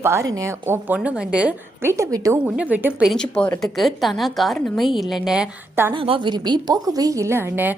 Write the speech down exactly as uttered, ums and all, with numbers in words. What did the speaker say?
பாருன்னு, உன் பொண்ணு வந்து வீட்டை விட்டும் உன்னை விட்டும் பிரிஞ்சு போகிறதுக்கு தானா காரணமே இல்லைன்னு, தானாவா விரும்பி போகவே இல்லை அண்ணே.